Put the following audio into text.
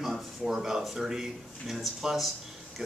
Month for about 30 minutes plus.